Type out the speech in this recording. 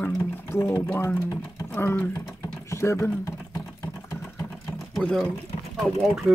14107 with a Walter.